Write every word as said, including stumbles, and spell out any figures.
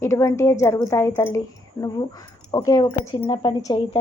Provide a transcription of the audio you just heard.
ఇటువంటివే జరుగుతాయి తల్లి. నువ్వు ఒకే ఒక చిన్న పని చేయి.